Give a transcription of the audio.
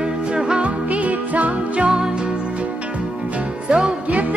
Or honky-tonk joints. So give